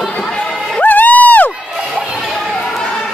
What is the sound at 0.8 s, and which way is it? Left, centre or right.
Crowd, left.